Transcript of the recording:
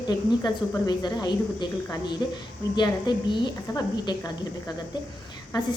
Technical supervisor ಐದು ಹುದ್ದೆಗಳು ಖಾಲಿ ಇದೆ. ವಿದ್ಯಾರ್ಹತೆ BE ಅಥವಾ BTech ಆಗಿರಬೇಕಾಗತ್ತೆ.